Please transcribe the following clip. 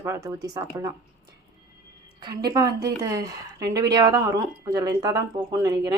பழத்தை ஊற்றி சாப்பிட்லாம். கண்டிப்பாக வந்து இது ரெண்டு வீடியோவாக தான் வரும், கொஞ்சம் லென்த்தாக தான் போகும்னு நினைக்கிறேன்.